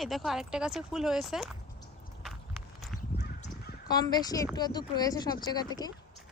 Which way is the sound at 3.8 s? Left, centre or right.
Centre.